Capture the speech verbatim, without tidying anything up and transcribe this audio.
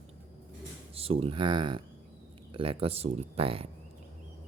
ศูนย์ห้า และก็ ศูนย์แปด